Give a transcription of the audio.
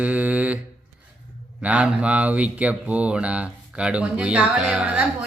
நான் மாவிக்க போனா கடும் புயல்.